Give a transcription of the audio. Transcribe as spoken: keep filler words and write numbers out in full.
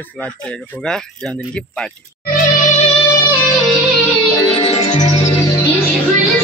उसके बाद होगा जन्मदिन की पार्टी।